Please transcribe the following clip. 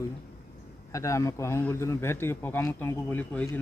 ହେଟା ଆମେ କହମୁ ବୋଲୁଥିଲୁ, ଭେଟ୍ ଟିକେ ପକାମୁ ତମକୁ ବୋଲି କହିଥିଲୁ।